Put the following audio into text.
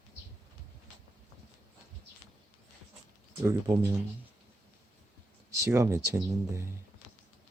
여기 보면 씨가 맺혀 있는데.